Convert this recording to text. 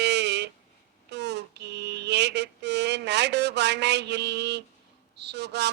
தூக்கி எடுத்து நடுவணையில். சுகம்.